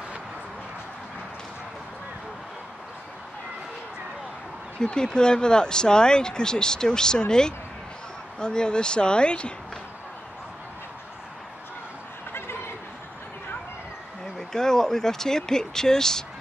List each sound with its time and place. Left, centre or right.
4.7 s speech: centre
12.3 s a sound: left
14.5 s speech: centre